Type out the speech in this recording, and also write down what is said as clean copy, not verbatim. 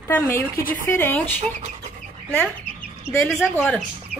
Tá meio que diferente, né, deles agora.